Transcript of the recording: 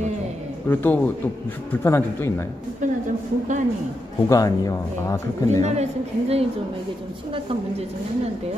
네. 그리고 또 불편한 점 또 있나요? 불편한 점 보관이. 보관이요. 네, 아, 그렇겠네요. 우리나라에서는 굉장히 좀 이게 좀 심각한 문제 중에 하나인데요.